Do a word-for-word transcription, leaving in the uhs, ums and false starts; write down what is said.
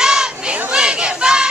Up, we get.